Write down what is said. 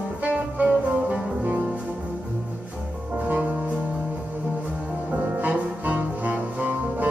(no speech)